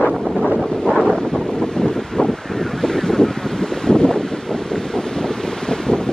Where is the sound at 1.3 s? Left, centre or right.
Left.